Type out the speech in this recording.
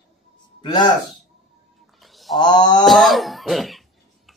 plus 8।